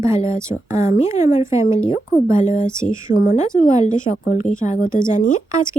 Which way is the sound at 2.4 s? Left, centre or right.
Left.